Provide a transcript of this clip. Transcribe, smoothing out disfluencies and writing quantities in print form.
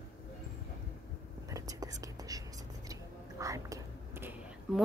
Мерцедес GT63 AMG.